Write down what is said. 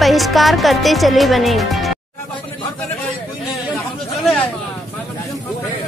बहिष्कार करते चले बने।